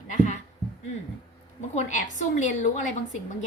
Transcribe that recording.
นะคะ บางคนแอบซุ่มเรียนรู้อะไรบางสิ่งบางอย่าง